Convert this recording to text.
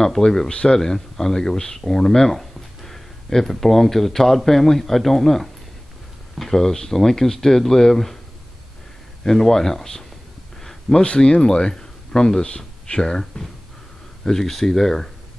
Not believe it was set in. I think it was ornamental. If it belonged to the Todd family, I don't know, because the Lincolns did live in the White House. Most of the inlay from this chair, as you can see there,